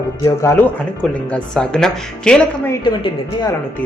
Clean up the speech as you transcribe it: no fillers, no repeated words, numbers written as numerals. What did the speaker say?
ఉద్యోగాలు అనుకూలంగా సాగున. కీలకమైనటువంటి నిర్ణయాలను